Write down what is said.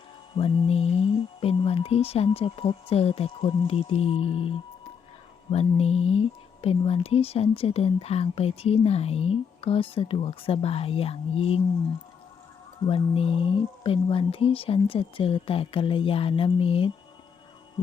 วันนี้เป็นวันที่ฉันจะพบเจอแต่คนดีๆ วันนี้เป็นวันที่ฉันจะเดินทางไปที่ไหนก็สะดวกสบายอย่างยิ่ง วันนี้เป็นวันที่ฉันจะเจอแต่กัลยาณมิตร